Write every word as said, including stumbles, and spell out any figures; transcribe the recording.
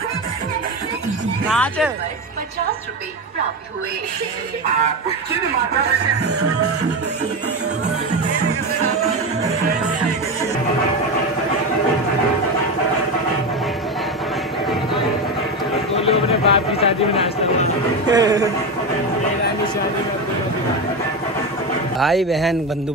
नाच। पचास रुपए प्राप्त हुए। गोलू अपने बाप की शादी में नाचता हुआ, मेरा शादी में अब्दुल्ला दीवाना। भाई बहन बंधु।